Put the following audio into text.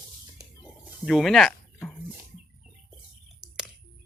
อยู่ไหมเนี่ย